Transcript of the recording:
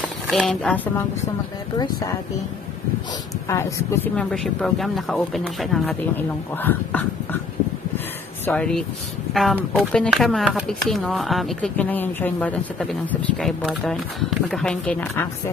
And sa mga gusto mag-member sa ating exclusive membership program, naka-open na siya. Nangati yung ilong ko. Sorry. Open na siya, mga kapixie, no? I-click nyo lang yung join button sa tabi ng subscribe button. Magkakaroon kayo ng access.